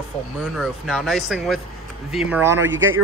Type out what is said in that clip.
Full moonroof. Now, nice thing with the Murano, you get your